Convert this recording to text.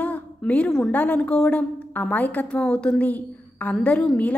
మీరు ఉండాలనుకోవడం అమాయకత్వం అవుతుంది. అందరూ మీలా.